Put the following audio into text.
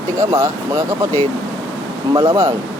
Ating ama, mga kapatid, malamang.